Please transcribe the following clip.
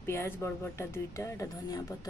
ପିଆଜ ବଡ଼ ବଡ଼ଟା ଦୁଇଟା, ଏଟା ଧନିଆ ପତର।